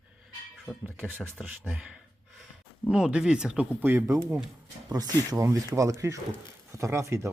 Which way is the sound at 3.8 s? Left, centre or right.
Right.